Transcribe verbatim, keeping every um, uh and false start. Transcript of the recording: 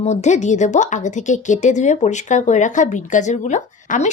মধ্যে দিয়ে দেবো আগে থেকে কেটে ধুয়ে পরিষ্কার করে রাখা বিট গাজরগুলো। আমি।